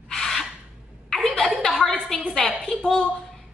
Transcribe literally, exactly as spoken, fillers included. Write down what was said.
I think, I think the hardest thing is that people